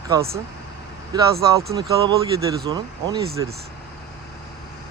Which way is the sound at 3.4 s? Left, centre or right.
Centre.